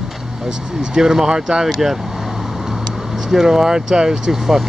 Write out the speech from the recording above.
He's giving him a hard time again. He's giving him a hard time. He's too fucking.